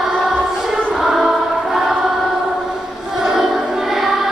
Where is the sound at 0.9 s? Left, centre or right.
Centre.